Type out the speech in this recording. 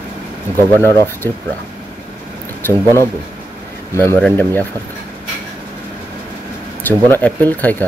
Governor of Tripura, chwng bono bo memorandum yapharkha. Chwng bono appeal khaikha.